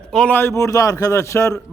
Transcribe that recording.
Olay burada arkadaşlar.